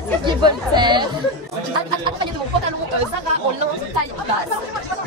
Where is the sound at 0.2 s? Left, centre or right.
Centre.